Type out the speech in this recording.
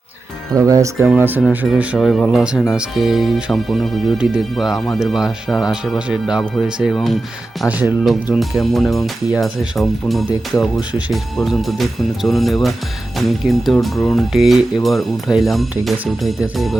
Hello guys, কেমন আছেন? আশা করি সবাই ভালো আছেন। আজকে এই সম্পূর্ণ ভিডিওটি দেখবা আমাদের বাসার আশেপাশে ডাব হয়েছে এবং আশের লোকজন কেমন এবং কি আছে সম্পূর্ণ দেখতে অবশ্যই শেষ পর্যন্ত দেখুন। চলুন এবার আমি কিন্তু ড্রোনটি এবার উঠাইলাম, ঠিক আছে, উঠাইতেছে। এবার।